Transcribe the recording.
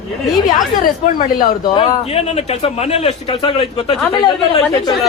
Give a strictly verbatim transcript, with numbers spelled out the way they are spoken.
ನೀವ್ ಯಾಕೆ sir respond ಮಾಡಿಲ್ಲ ಅವ್ರದ್ದು? ಏನನ್ನ ಕೆಲಸ, ಮನೇಲಿ ಎಷ್ಟು ಕೆಲಸಗಳೈತೆ ಗೊತ್ತಾ ಚಿತ್ರ? ಎಲ್ಲೆಲ್ಲ ಆಮೇಲೆ ಅವ್ರಿಗೆ ಒಂದ್ ನಿಮಿಷ. ಐತೆ.